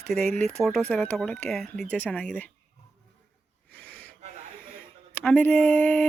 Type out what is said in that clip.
ಇದೆ. ಇಲ್ಲಿ ಫೋಟೋಸ್ ಎಲ್ಲ ತೊಗೊಳಕ್ಕೆ ನಿಜ ಚೆನ್ನಾಗಿದೆ. ಆಮೇಲೆ.